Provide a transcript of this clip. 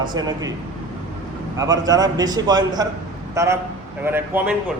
আছে নাকি। আবার যারা বেশি গয়েন্দার তারা মানে কমেন্ট করবে।